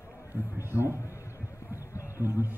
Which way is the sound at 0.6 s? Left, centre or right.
Right.